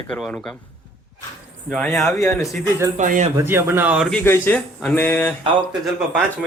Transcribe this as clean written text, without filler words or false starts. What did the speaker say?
કરવાનું કામ. જો અહીંયા આવી અને સીધી જલપા અહીંયા ભજીયા બનાવવા અરગી ગઈ છે અને આ વખતે જલપા 5.